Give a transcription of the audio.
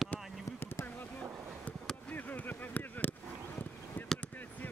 А, не выкупаем ладонь. Поближе уже, поближе. Метров 5-7.